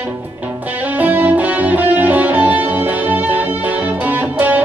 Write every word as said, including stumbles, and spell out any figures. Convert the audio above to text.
(no speech)